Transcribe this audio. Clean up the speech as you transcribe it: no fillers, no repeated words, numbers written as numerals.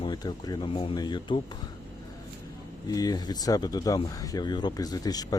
Україномовний YouTube. І від себе додам, я в Європі з 2001.